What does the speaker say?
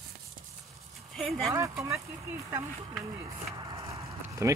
Olha como é que tá muito grande isso. Também.